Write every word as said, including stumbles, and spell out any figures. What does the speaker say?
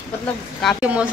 मतलब काफ़ी मौसम।